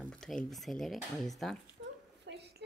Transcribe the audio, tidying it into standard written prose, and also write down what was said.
Bu tür elbiseleri, o yüzden.